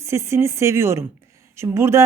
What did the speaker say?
Sesini seviyorum. Şimdi burada.